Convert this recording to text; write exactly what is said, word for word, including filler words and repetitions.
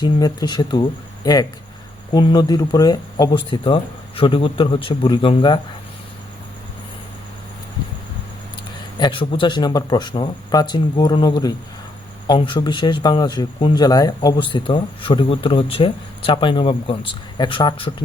চীন মৈত্রী সেতু এক কোন নদীর উপরে অবস্থিত? সঠিক উত্তর হচ্ছে বুড়িগঙ্গা। একশো পঁচাশি নম্বর প্রশ্ন, প্রাচীন গৌড়নগরী অংশবিশেষ বাংলাদেশের কোন জেলায় অবস্থিত? সঠিক উত্তর হচ্ছে চাঁপাইনবাবগঞ্জ। একশো আটষট্টি।